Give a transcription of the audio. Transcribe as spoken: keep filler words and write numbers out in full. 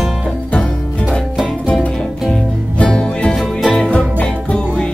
Taki taki uiki, juye juye hambi kui.